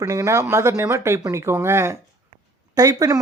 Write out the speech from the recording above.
பண்ணிங்கன்னா மதர் நேமை டைப் பண்ணிக்கோங்க. டைப் பண்ணி.